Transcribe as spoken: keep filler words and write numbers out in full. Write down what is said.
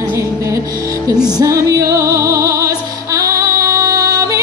That 'cause I'm yours. I'm